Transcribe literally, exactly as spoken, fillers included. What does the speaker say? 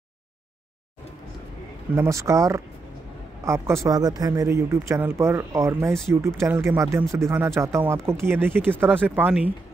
नमस्कार, आपका स्वागत है मेरे यूट्यूब चैनल पर। और मैं इस यूट्यूब चैनल के माध्यम से दिखाना चाहता हूं आपको कि ये देखिए किस तरह से पानी।